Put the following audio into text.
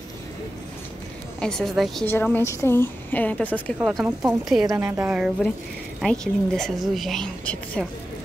Esses daqui geralmente tem pessoas que colocam no ponteira, né, da árvore. Ai, que lindo esse azul, gente do céu.